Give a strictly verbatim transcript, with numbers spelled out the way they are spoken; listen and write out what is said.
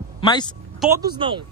Mas todos não.